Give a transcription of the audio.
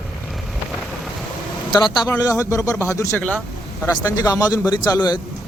तर आता आपण आलेलो आहोत बरोबर बहादूर शेखला. रस्त्यांची कामं अजून बरीच चालू आहेत.